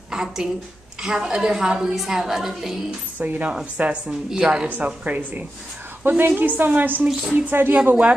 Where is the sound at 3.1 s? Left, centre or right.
Right.